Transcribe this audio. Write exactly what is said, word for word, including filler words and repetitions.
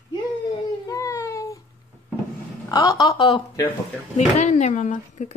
Yay! Yay. Oh, oh, oh. Careful, careful. Leave that in there, Mama. Good girl.